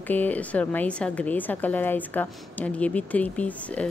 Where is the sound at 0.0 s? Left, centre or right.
Centre.